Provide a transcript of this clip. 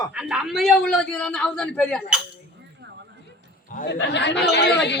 அந்த அம்மையே உள்ள வச்சுக்கிறான், அவர் தானே பெரிய ஆளு. அந்த அம்மையை உள்ள வச்சு.